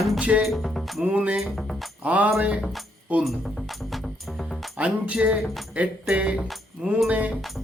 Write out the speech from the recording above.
5361 583.